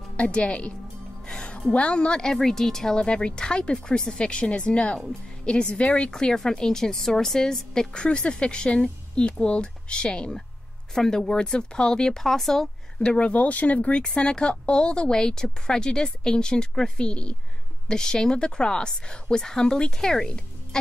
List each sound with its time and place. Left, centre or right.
0.2 s speech: left
1.2 s music: centre
1.7 s speech: left
2.3 s a woman's voice: centre
3.0 s speech: left
6.1 s a woman's voice: centre
12.2 s a woman's voice: centre
13.2 s a woman's voice: left; by 20.2 s centre
20.2 s music: left